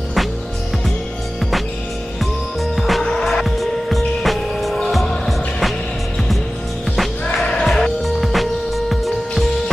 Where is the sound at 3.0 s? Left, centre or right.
Centre.